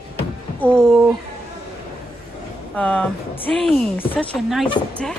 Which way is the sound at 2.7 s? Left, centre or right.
Centre.